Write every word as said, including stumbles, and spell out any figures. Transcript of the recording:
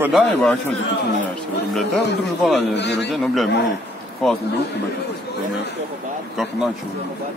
Да, ебать, а что, типа, что меняешься? Я говорю, блядь, да, дружбана, день рождения, ну, блядь, мой классный друг, ебать, типа, как начал.